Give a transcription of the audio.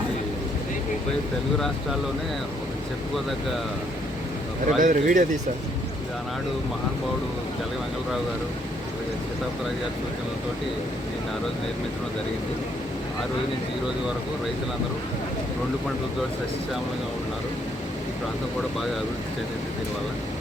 ఉభయ తెలుగు రాష్ట్రాల్లోనే ఒక చెప్పుకోదగ్గ వీడియో తీసా. ఇది ఆనాడు మహానుభావుడు జలగ వెంగళరావు గారు, అలాగే సీతాపతిరాజు గారి సూచనలతోటి దీన్ని ఆ రోజు నిర్మించడం జరిగింది. ఆ రోజు నుంచి ఈ రోజు వరకు రైతులందరూ రెండు పంటలతో సస్యశ్యామలంగా ఉన్నారు. ఈ ప్రాంతం కూడా బాగా అభివృద్ధి చెందింది దీనివల్ల.